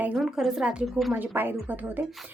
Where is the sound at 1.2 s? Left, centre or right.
Right.